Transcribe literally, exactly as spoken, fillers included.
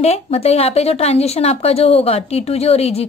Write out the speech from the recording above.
है, मतलब यहाँ पे जो ट्रांजिशन आपका जो होगा टी टू जी और ई जी।